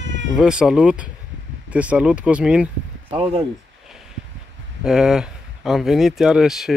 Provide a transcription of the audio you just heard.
Vă salut! Te salut, Cosmin! Salut, David! Am venit iarăși.